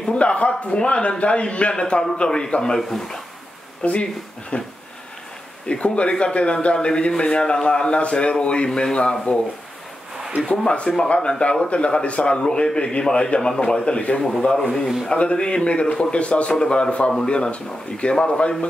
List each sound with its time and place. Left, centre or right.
0.1 s a man's voice: left; by 3.2 s centre
3.8 s a man's voice: left
5.7 s a man's voice: left
8.6 s speech: centre
9.3 s speech: left
10.5 s a man's voice: left
13.8 s a man's voice: left
14.4 s speech: centre
15.0 s a man's voice: left